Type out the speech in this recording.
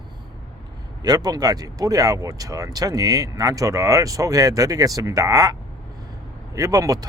10번까지 뿌리하고 천천히 난초를 소개해 드리겠습니다. 1번부터.